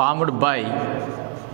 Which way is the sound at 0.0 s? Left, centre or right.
Centre.